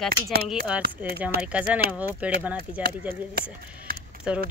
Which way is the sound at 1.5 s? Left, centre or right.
Centre.